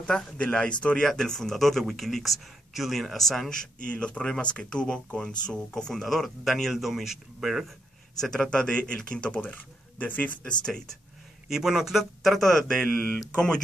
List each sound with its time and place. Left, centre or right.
0.0 s speech: centre
1.0 s speech: centre
8.2 s speech: centre
9.4 s speech: left
10.4 s speech: centre
11.4 s speech: centre